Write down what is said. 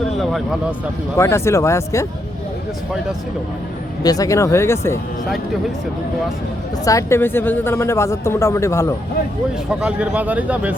আলহামদুলিল্লাহ ভাই, ভালো আছে। আপনি ভালো? কয়টা ছিল ভাই আজকে? এই যে ছয়টা ছিল ভাই। বেচা কেনা হয়ে গেছে? চারটে হয়েছে, দুটো আছে। তো চারটে বেচে ফেলছে, তার মানে বাজার তো মোটামুটি ভালো। ওই সকালকের বাজারে যা।